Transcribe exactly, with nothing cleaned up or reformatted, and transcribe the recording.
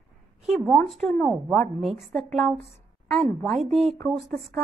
He wants to know what makes the clouds and why they cross the sky.